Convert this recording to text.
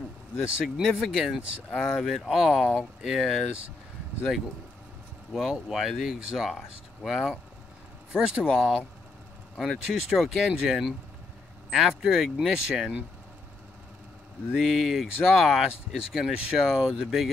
The significance of it all is like, well, why the exhaust? Well, first of all, on a two-stroke engine, after ignition, the exhaust is going to show the